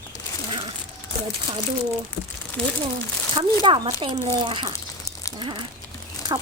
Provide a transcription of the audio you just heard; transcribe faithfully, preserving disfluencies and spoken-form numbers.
นะคะเดี๋ยวขอดู นิดนึงเขามีดอกมาเต็มเลยอะค่ะ นะคะ เขา